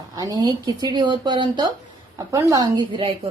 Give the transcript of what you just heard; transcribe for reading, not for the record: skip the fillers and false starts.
आणि ही खिचडी होतपर्यंत आपण वांगी फ्राय करू.